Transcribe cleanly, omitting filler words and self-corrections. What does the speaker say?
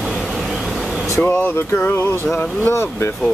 To all the girls I've loved before.